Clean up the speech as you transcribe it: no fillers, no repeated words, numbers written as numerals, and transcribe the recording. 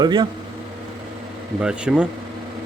Бачимо.